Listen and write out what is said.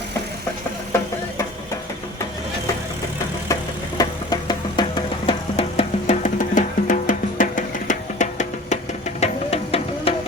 (no speech)